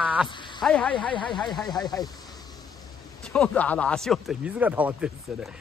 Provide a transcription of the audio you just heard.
す。はいはいはいはいはいはいはいはい。ちょうど足音に水が溜まってるんですよね。